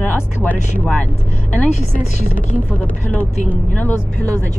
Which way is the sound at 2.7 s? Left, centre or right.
Left.